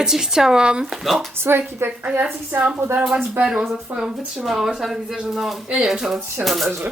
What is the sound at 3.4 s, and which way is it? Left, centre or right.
Speech, centre.